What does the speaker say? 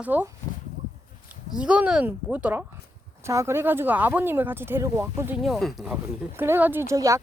그래서 이거는 뭐였더라? 자, 그래가지고 아버님을 같이 데리고 왔거든요. 아버님. 그래가지고 저기.